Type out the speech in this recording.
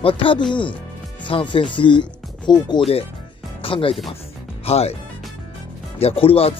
まあ多分参戦する方向で考えてます。はい。いや、これは熱